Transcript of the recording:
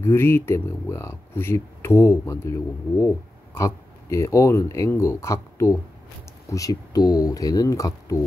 Degree 때문에 온 거야. 90도 만들려고 온 거고, 각, 예, 어는 앵글, 각도, 90도 되는 각도.